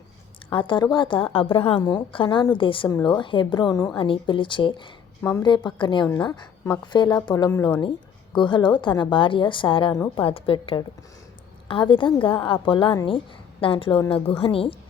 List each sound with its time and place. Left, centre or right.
0.5 s a woman's voice: centre